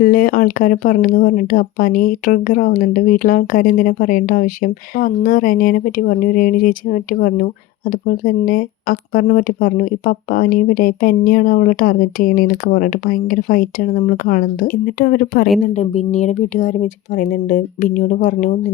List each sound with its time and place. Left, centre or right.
0.0 s speech: left
15.7 s speech: left